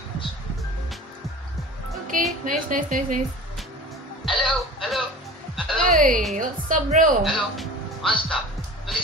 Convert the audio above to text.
Okay, nice, nice, nice, nice. Hello, hello, hello. Hey, what's up, bro? Hello, what's up?